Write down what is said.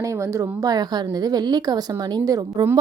வந்து ரொம்ப அழகாக இருந்தது. வெள்ளி கவசம் அணிந்து ரொம்ப ரொம்ப.